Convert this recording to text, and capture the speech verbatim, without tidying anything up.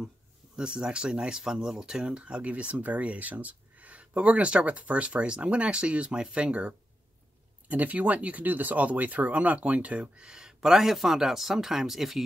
This is actually a nice, fun little tune. I'll give you some variations. But we're gonna start with the first phrase. I'm gonna actually use my finger. And if you want, you can do this all the way through. I'm not going to. But I have found out sometimes if you